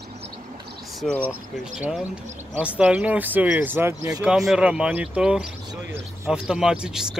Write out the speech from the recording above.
Все, ախպեր ջան։ Остальное все есть. Задняя камера, монитор, Всё есть. Автоматическая.